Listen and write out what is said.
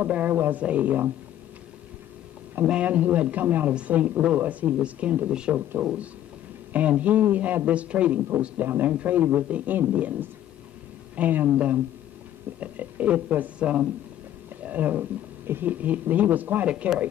Bear was a man who had come out of St. Louis. He was kin to the Chouteaus. And he had this trading post down there and traded with the Indians. And it was, he was quite a character.